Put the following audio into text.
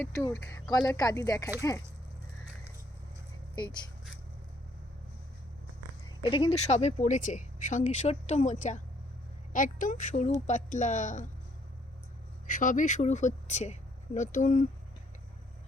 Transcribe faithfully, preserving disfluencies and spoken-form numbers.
একটু কলার কাঁদি দেখাই। হ্যাঁ, এই যে এটা কিন্তু সবে পড়েছে, সঙ্গে ছোট্ট মোচা, একদম সরু পাতলা, সবে শুরু হচ্ছে নতুন।